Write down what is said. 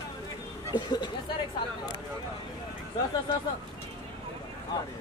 Yes sir, एक साथ में। Sir sir sir sir.